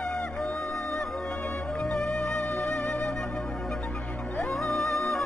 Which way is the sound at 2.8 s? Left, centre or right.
Left.